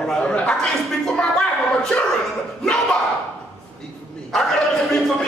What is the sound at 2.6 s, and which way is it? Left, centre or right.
Speech, centre.